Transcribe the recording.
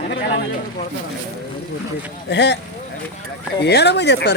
ఏడపోయి చేస్తారు.